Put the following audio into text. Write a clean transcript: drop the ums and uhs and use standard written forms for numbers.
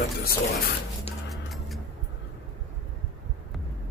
Cut this off.